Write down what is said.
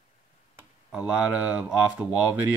A lot of off-the-wall videos.